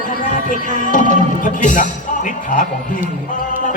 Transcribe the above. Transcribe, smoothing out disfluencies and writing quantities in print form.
ธราชเพคะ พระที่รักนิษฐาของพี่